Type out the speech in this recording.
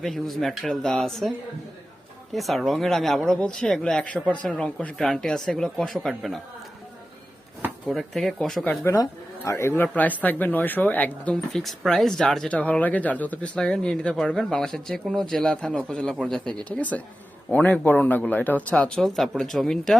Huge material দেওয়া আছে, ঠিক আছে। আর রঙের আমি আবারও বলছি, এগুলো 100% রংকশ গ্যারান্টি আছে, এগুলো কষও কাটবে না, প্রোডাক্ট থেকে কষও কাটবে না। আর এগুলোর প্রাইস থাকবে 900, একদম ফিক্সড প্রাইস। যার যেটা ভালো লাগে, যার যত পিস লাগে নিয়ে নিতে পারবেন বাংলাদেশের যে কোনো জেলা, থানা, উপজেলা পর্যায় থেকে, ঠিক আছে। অনেক বড় ওড়নাগুলো, এটা হচ্ছে আঁচল, তারপরে জমিনটা।